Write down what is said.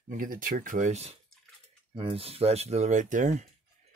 I'm gonna get the turquoise. I'm gonna splash a little right there.